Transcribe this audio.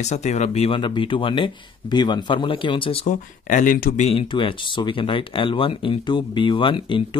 छ, त्यही भएर V1 र V2 भन्ने। V1 formula के हुन्छ यसको? L into B into H. So we can write L1 into B1 into।